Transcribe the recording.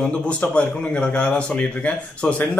வந்து பூஸ்டப்பா இருக்கணுங்கிறதுக்காக தான் சொல்லிட்டு இருக்கேன். So send